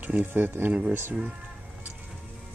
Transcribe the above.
25th anniversary.